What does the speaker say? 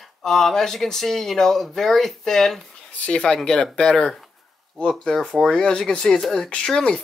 As you can see, you know, very thin. See if I can get a better look there for you. As you can see, it's extremely